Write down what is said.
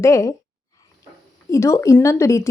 ಇದು ಇನ್ನೊಂದು ರೀತಿ.